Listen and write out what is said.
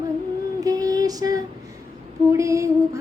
मंगेश. पुढे उभा.